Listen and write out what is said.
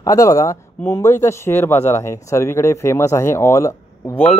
आता बघा, मुंबईचा शेअर बाजार आहे, सर्वीकडे फेमस आहे, ऑल वर्ल्ड.